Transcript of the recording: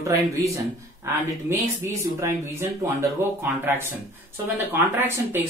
Uterine region, and it makes these uterine region to undergo contraction. So when the contraction takes